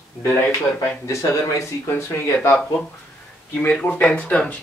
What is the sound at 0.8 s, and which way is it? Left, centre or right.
Speech, left.